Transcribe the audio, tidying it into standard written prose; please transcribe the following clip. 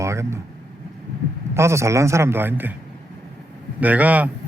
하겠노? 나도 잘난 사람도 아닌데. 내가.